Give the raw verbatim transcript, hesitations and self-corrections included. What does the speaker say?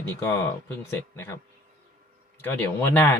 นี่ก็เพิ่งเสร็จนะครับ ก็เดี๋ยวงวดหน้า